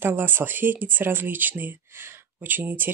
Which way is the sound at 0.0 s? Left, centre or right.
Right.